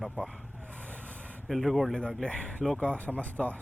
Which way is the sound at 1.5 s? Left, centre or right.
Centre.